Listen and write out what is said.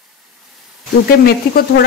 क्योंकि मेथी को थोड़ा